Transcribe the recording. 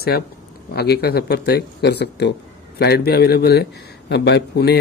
से आप आगे का सफ़र तय कर सकते हो। फ्लाइट भी अवेलेबल है बाय पुणे।